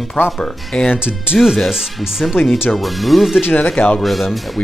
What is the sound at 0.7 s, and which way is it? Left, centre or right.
Speech, left.